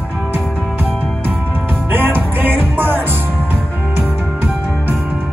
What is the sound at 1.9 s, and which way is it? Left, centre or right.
Music, right.